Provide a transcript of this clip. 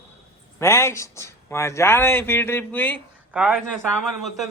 Next మా Jahnavi field ట్రిప్కి కావాల్సిన సామాన్ మొత్తం.